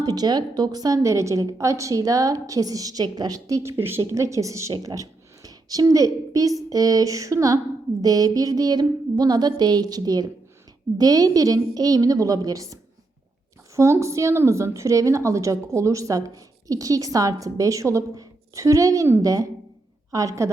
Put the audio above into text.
Yapacak? 90 derecelik açıyla kesişecekler. Dik bir şekilde kesişecekler. Şimdi biz şuna D1 diyelim. Buna da D2 diyelim. D1'in eğimini bulabiliriz. Fonksiyonumuzun türevini alacak olursak 2x artı 5 olup türevinde arkadaşlar.